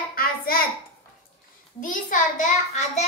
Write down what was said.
Azad. These are the other.